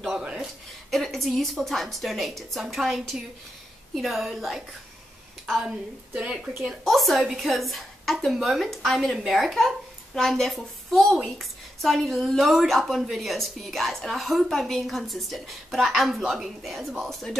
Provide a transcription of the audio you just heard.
Dog on it. It's a useful time to donate it. So I'm trying to, you know, like, donate it quickly. And also because at the moment I'm in America and I'm there for 4 weeks, so I need to load up on videos for you guys, and I hope I'm being consistent, but I am vlogging there as well, so.